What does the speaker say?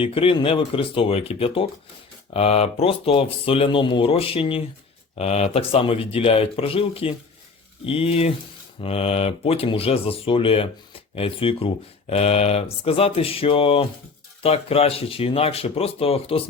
Ікри не використовує кип'яток, а просто в соляному розчині так само відділяють прожилки і потім уже засолює цю ікру. Сказати, що так краще чи інакше, просто хто.